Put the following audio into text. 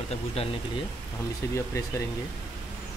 है बुश डालने के लिए, तो हम इसे भी अब प्रेस करेंगे।